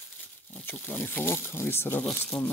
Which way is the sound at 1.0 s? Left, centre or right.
Left.